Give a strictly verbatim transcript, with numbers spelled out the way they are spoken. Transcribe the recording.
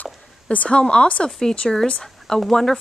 This home also features a wonderful